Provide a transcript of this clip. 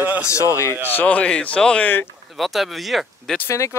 Sorry, sorry, sorry. Wat hebben we hier? Dit vind ik